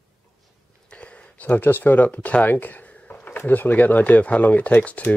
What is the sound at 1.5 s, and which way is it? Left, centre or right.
Speech, left.